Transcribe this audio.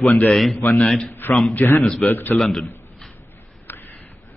One day, one night, from Johannesburg to London.